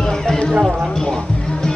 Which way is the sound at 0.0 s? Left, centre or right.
Centre.